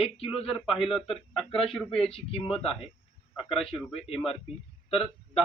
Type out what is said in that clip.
1 kilo जर पाहिलं तर 1100 रुपये याची किंमत आहे, 1100 रुपये MRP. तर 10.